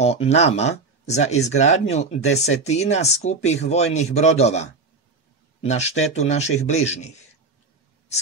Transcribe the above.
O nama za izgradnju desetina skupih vojnih brodova na štetu naših bližnjih.